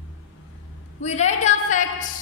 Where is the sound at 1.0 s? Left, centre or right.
Centre.